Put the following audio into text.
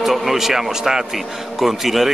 Noi siamo stati, continueremo.